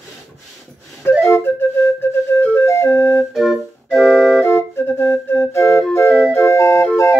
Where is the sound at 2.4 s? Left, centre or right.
Left.